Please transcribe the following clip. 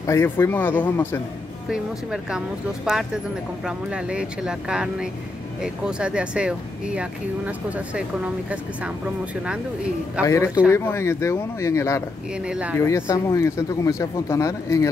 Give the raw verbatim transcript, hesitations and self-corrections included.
Ayer fuimos a dos almacenes. Fuimos y mercamos dos partes donde compramos la leche, la carne, eh, cosas de aseo, y aquí unas cosas económicas que estaban promocionando. Y ayer estuvimos en el D uno y en el Ara. Y en el Ara. Y hoy estamos sí. en el Centro Comercial Fontanar, en el